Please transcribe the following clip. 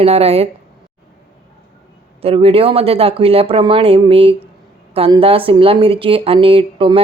घेणार आहेत. तर व्हिडिओमध्ये दाखविल्याप्रमाणे मी कांदा, सिमला मिरची आणि टोमॅटो.